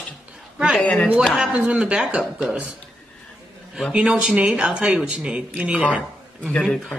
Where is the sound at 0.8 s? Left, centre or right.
Centre.